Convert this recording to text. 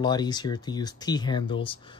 A lot easier to use T-handles.